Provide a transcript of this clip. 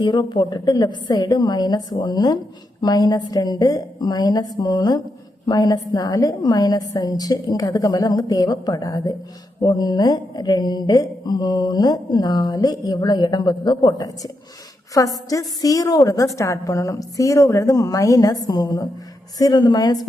0 போட்டுட்டு left side -1, -2, -3, -4, -5. இங்கே அதுக்கு மேலே நமக்கு தேவைப்படாது. 1, 2, 3, 4 எவ்வளோ இடம் பத்துதோ போட்டாச்சு. ஃபஸ்ட்டு 0வில் தான் ஸ்டார்ட் பண்ணணும். 0விலேருந்து -3, 0 -3.